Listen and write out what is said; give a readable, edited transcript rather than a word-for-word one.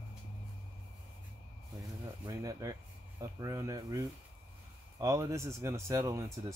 Clean it up, bring that dirt up around that root. All of this is going to settle into the